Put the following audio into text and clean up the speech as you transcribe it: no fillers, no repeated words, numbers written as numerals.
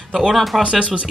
The ordering process was